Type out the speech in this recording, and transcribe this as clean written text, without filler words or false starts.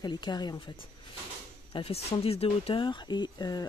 Elle est carrée en fait. Elle fait 70 de hauteur et